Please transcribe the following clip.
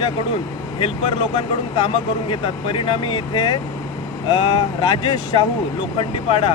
कडून हेल्पर लोकांकडून कामं करून घेतात. परिणामी इथे राजेश शाहू लोखंडीपाडा.